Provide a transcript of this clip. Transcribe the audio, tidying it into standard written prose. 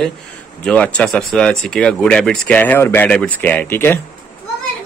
जो अच्छा सबसे ज्यादा सीखेगा, गुड हैबिट्स क्या है और बैड हैबिट्स क्या है, ठीक है?